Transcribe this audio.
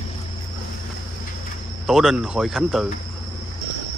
Tổ đình Hội Khánh Tự.